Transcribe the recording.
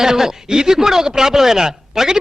ఇది కూడా ఒక ప్రాబ్లమేనా? పగటి.